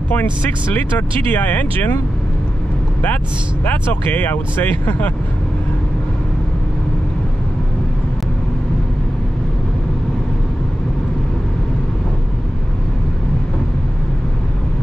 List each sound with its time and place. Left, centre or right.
0.9 s speech: left
3.6 s speech: left